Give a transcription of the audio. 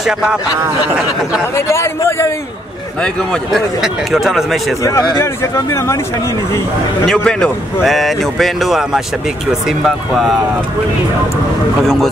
Hapa hapa. Ahmed Ally moja mimi. Na wewe kilo moja. Kilo 5 zimeisha hizo. Ahmed Ally, hujatuambia inamaanisha nini hii? Ni upendo. Ni upendo wa mashabiki wa Simba kwa viongozi.